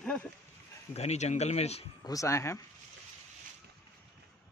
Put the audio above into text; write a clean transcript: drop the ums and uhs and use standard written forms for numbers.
घनी जंगल में घुस आए हैं।